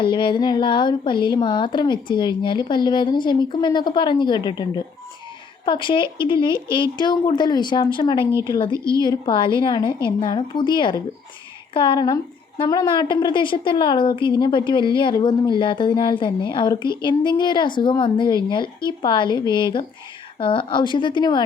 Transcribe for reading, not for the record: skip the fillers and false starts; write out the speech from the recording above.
പല്ലുവേദനയുള്ള ആ ഒരു പല്ലിൽ മാത്രം വെച്ച് കഴിഞ്ഞാൽ പല്ലുവേദന ശമിക്കുമെന്നൊക്കെ പറഞ്ഞു കേട്ടിട്ടുണ്ട്. പക്ഷേ ഇതിൽ ഏറ്റവും കൂടുതൽ വിഷാംശം അടങ്ങിയിട്ടുള്ളത് ഈ ഒരു പാലിനാണ് എന്നാണ് പുതിയ അറിവ്. കാരണം നമ്മുടെ നാട്ടിൻ പ്രദേശത്തുള്ള ആളുകൾക്ക് ഇതിനെപ്പറ്റി വലിയ അറിവൊന്നുമില്ലാത്തതിനാൽ തന്നെ അവർക്ക് എന്തെങ്കിലും ഒരു അസുഖം വന്നു കഴിഞ്ഞാൽ ഈ പാല് വേഗം ഔഷധത്തിന്.